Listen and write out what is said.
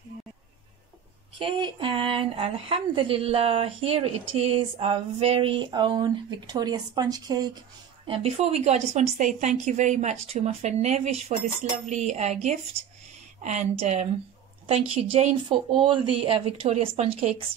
Okay, and alhamdulillah, here it is, our very own Victoria sponge cake. And before we go, I just want to say thank you very much to my friend Nevish for this lovely gift. And thank you, Jane, for all the Victoria sponge cakes.